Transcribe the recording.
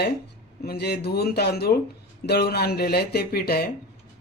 म्हणजे धुवून तांदूळ दळून आणलेलं आहे ते पीठ आहे.